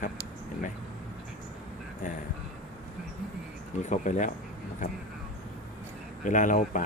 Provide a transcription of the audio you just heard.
ครับเห็นไหม นี่เข้าไปแล้วนะครับ เวลาเราปา